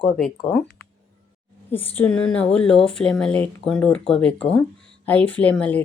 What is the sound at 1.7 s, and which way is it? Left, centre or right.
Speech, centre.